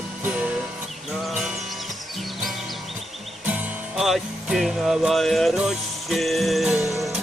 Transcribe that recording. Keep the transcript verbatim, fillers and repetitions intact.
Осиновой роще.